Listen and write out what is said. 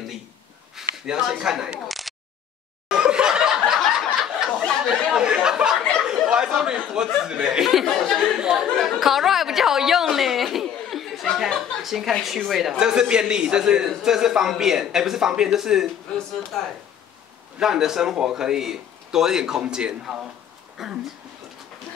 利。你要先看哪一个？我还说铝箔纸嘞。烤肉还比较好用嘞。先看趣味的。这是便利，这是方便，哎，不是方便，就是让你的生活可以多一点空间。好。